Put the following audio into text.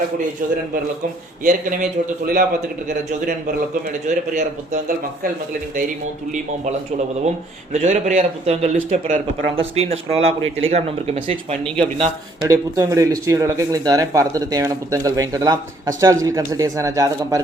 வரக்கூடிய ஜோதிட நண்பர்களுக்கும், ஏற்கனவே ஜோதிட தொழிலாக பார்த்துக்கிட்டு இருக்கிற ஜோதிட நண்பர்களுக்கும் என்னுடைய ஜோதிட பரிகார புத்தகங்கள் மக்கள் மக்களை நீங்கள் தைரியமும் துல்லியமும் பலன் சொல்ல உதவும். இந்த ஜோதிட பரிகார புத்தகங்கள் லிஸ்ட்டை பெறவங்க ஸ்க்ரீனில் ஸ்க்ரோல் ஆகக்கூடிய டெலிகிராம் நம்பருக்கு மெசேஜ் பண்ணீங்க அப்படின்னா என்னுடைய புத்தகங்களுடைய லிஸ்ட், என்னோட விளக்கங்களை தரேன். பார்த்துட்டு தேவையான புத்தகங்கள் வாங்கிக்கலாம். அஸ்ட்ராலஜிக்கல் கன்சல்டேஷன் ஜாதகம்.